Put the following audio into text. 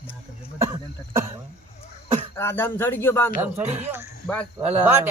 આ દમ ચડી ગયો બાંધો. દમ ચડી ગયો. બસ. અલા.